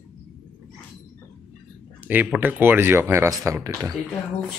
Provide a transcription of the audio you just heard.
ଏଇପଟେ କୁଆଡ଼େ ଯିବା ପାଇଁ ରାସ୍ତା ଗୋଟେ ଏଇଟା? ଏଇଟା ହଉଛି।